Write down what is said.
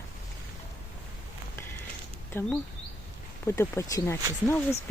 Тому буду починати знову з.